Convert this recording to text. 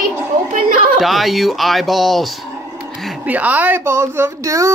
Open up. Die, you eyeballs. The eyeballs of doom.